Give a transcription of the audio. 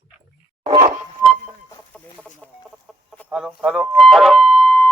Hello hello hello.